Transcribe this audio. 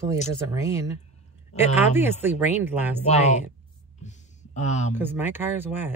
Hopefully it doesn't rain. It obviously rained last night. Because my car is wet.